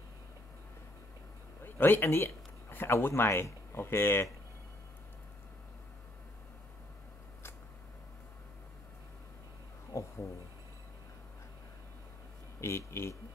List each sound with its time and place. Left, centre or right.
1.6 s speech: left
9.9 s a sound: left
12.5 s speech: left